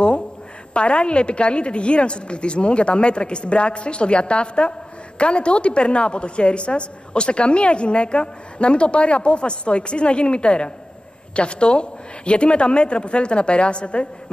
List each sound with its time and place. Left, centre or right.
0.7 s a woman's voice: left